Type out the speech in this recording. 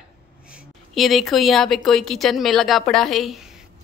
ये देखो, यहाँ पे कोई किचन में लगा पड़ा है।